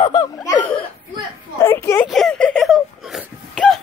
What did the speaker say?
That was a flip flop. I can't get.